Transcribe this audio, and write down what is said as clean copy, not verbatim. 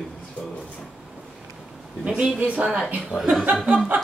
Maybe this one like.